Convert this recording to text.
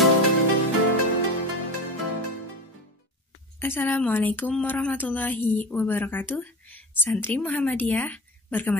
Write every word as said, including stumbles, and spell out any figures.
Assalamualaikum warahmatullahi wabarakatuh. Santri Muhammadiyah berkembang.